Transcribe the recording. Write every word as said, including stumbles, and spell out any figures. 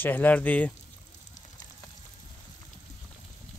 Çiçəklərdir.